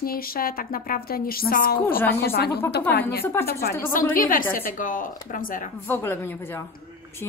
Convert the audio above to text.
Jaśniejsze tak naprawdę niż Na są w skórze, niż są w opakowaniu. No zobaczcie, przecież tego w ogóle Są dwie wersje nie widać. Tego bronzera. W ogóle bym nie powiedziała.